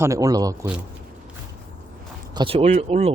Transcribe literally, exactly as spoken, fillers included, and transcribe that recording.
산에 올라왔고요. 같이 올, 올라.